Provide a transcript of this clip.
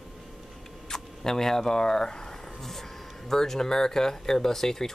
Then we have our Virgin America Airbus A320.